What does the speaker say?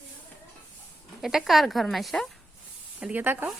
এটা কার ঘর মাইশা? এদিকে তাকাও।